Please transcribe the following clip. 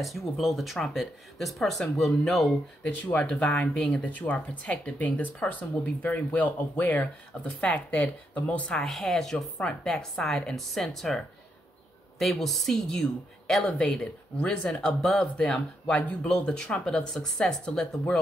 You will blow the trumpet. This person will know that you are a divine being and that you are a protected being. This person will be very well aware of the fact that the Most High has your front, back, side, and center. They will see you elevated, risen above them while you blow the trumpet of success to let the world